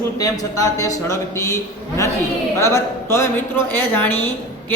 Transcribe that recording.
તેમ છતાં તે સળગતી નથી, બરાબર? તો હવે મિત્રો, એ જાણી કે.